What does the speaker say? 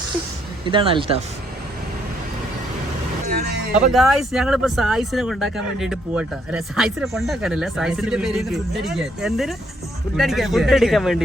ഇതാണ് അൽത്താഫ്. അപ്പൊ ഗായ്സ്, ഞങ്ങളിപ്പോ സായിസിനെ കൊണ്ടാക്കാൻ വേണ്ടിട്ട് പോവട്ടാ. അല്ല, സായിസിനെ കൊണ്ടാക്കാനല്ല, സായിസിന്റെ എന്തിന് ഫുഡ് അടിക്കാൻ വേണ്ടി.